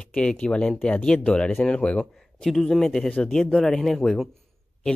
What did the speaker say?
Que equivalente a 10 dólares en el juego. Si tú te metes esos 10 dólares en el juego, el